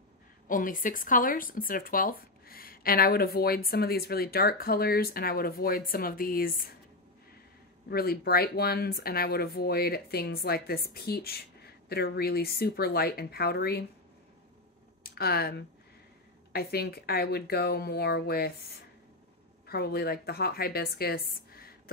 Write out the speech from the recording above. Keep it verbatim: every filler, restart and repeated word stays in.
only six colors instead of twelve. And I would avoid some of these really dark colors, and I would avoid some of these really bright ones, and I would avoid things like this peach that are really super light and powdery. Um, I think I would go more with probably like the hot hibiscus,